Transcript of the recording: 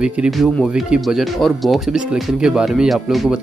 की review, movie की budget और box office collection के बारे में आप लोगों को।